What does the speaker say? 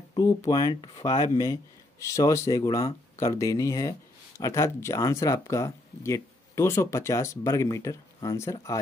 2.5 में 100 से गुणा कर देनी है, अर्थात आंसर आपका ये 250 वर्ग मीटर आंसर आ।